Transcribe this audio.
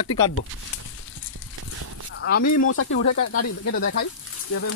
কাটবো। আমি মৌচাকটি উঠে কেটে দেখাই কিভাবে।